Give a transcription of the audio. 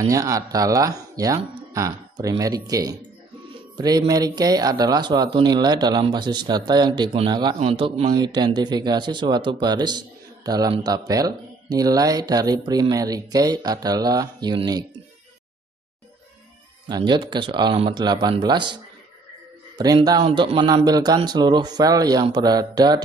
Adalah yang A, primary key. Primary key adalah suatu nilai dalam basis data yang digunakan untuk mengidentifikasi suatu baris dalam tabel. Nilai dari primary key adalah unique. Lanjut ke soal nomor 18. Perintah untuk menampilkan seluruh file yang berada